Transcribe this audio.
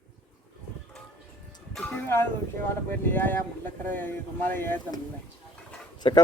किती वेळा तुमची वाट बघितली, या या म्हटलं, खरं तुम्हाला यायचं जमलं नाही. सकाळ.